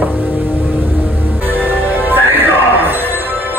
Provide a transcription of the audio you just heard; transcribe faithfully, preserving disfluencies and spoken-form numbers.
Sargento.